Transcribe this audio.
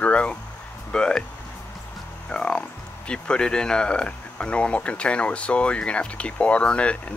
Grow, but if you put it in a normal container with soil, you're gonna have to keep watering it and